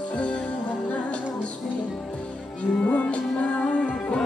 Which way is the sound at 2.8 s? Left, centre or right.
Left.